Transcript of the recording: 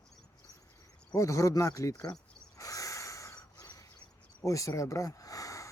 От грудна клітка. Ось ребра.